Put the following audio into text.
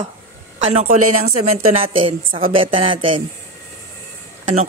Anong kulay ng semento natin sa kubeta natin? Anong